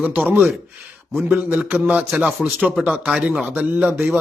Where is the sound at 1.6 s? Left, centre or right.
Centre.